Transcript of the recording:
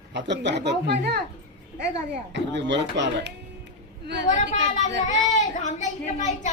हातात तर हातात. ते मरत पाहिलाय. वर पाहायला लागला. ए, घामल्या इकडं पाय.